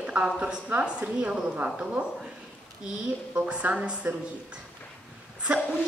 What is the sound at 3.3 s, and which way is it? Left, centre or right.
Speech, right.